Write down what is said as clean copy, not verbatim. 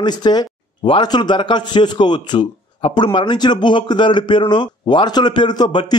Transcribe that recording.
మరణిస్తే వారసులు దరఖాస్తు చేసుకోవచ్చు. అప్పుడు మరణించిన భూ హక్కుదారుడి పేరును వారసుల పేరుతో భర్తీ